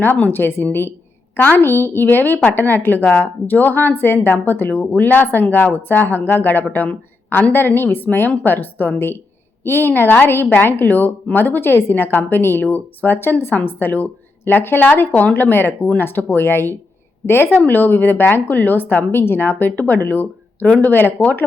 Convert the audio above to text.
ముంచేసింది. కానీ ఇవేవీ పట్టనట్లుగా జోహాన్సెన్ దంపతులు ఉల్లాసంగా ఉత్సాహంగా గడపటం అందరినీ విస్మయం పరుస్తోంది. ఈయన గారి బ్యాంకులో మదుపు చేసిన కంపెనీలు, స్వచ్ఛంద సంస్థలు లక్షలాది పౌండ్ల మేరకు నష్టపోయాయి. దేశంలో వివిధ బ్యాంకుల్లో స్తంభించిన పెట్టుబడులు 2000 కోట్ల.